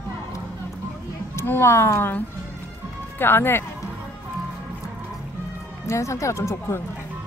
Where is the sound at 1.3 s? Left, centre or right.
Left.